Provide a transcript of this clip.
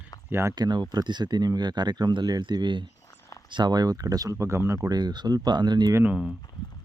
ಯಾಕೆ ನಾವು ಪ್ರತಿ ಸತಿ ನಿಮಗೆ ಕಾರ್ಯಕ್ರಮದಲ್ಲಿ ಹೇಳ್ತೀವಿ, ಸಾವಯವದ ಕಡೆ ಸ್ವಲ್ಪ ಗಮನ ಕೊಡಿ, ಸ್ವಲ್ಪ ಅಂದರೆ ನೀವೇನು.